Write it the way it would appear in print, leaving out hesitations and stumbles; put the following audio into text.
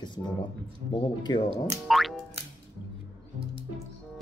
먹겠습니다. 그럼 먹어볼게요.